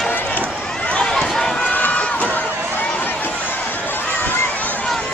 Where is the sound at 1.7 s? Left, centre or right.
Left.